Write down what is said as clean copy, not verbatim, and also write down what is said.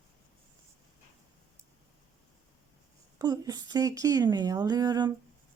Bu üstteki ilmeği alıyorum.